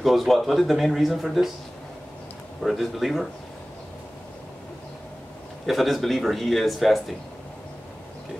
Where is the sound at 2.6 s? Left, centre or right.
Centre.